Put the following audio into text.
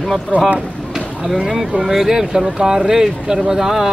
प्रभा अभिनम कुरु मे देव सर्वकार्येषु सर्वदा।